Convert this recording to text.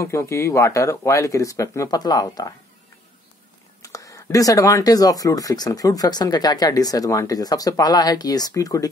क्योंकि water oil के respect में पतला होता है। Disadvantage of fluid friction. Fluid friction का क्या क्या डिसएडवांटेज है? सबसे पहला है कि ये स्पीड को।